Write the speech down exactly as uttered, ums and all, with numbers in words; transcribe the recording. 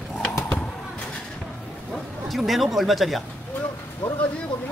지금 내놓은 거 얼마짜리야? 여러 가지 거기는.